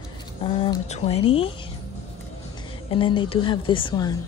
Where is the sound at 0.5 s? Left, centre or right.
Left.